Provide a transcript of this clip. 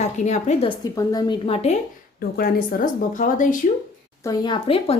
ઢાંકીને આપણે 10થી 15 મિનિટ માટે ઢોકળાને સરસ બફાવા દઈશું. તો અહીંયા આપણે